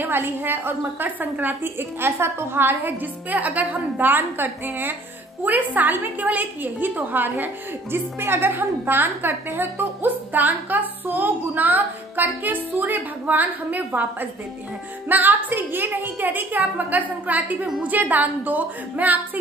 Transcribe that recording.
वाली है और मकर संक्रांति एक ऐसा त्योहार है जिसपे अगर हम दान करते हैं, पूरे साल में केवल एक यही त्योहार है जिसपे अगर हम दान करते हैं तो उस दान का 100 गुना करके सूर्य भगवान हमें वापस देते हैं। मैं आपसे ये नहीं कह रही कि आप मकर संक्रांति पे मुझे दान दो, मैं आपसे